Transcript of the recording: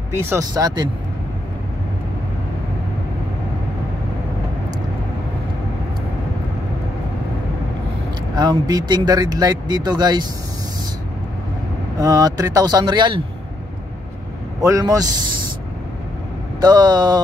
Pesos sa atin. Ang beating the red light dito guys, 3,000 riyal. Almost.